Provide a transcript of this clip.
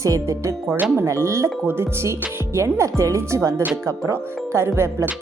சேர்த்துட்டு குழம்பு நல்லா கொதித்து எண்ணெய் தெளித்து வந்ததுக்கப்புறம் கருவேப்பிலை.